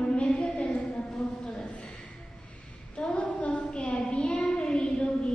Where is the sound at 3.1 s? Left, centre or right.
Left.